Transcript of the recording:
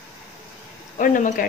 और नमक ऐड।